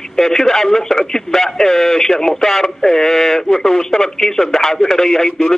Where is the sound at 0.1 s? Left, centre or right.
Centre.